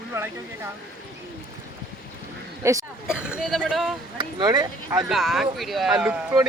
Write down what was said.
ನೋಡಿ, ಆ ಲುಕ್ ನೋಡಿ.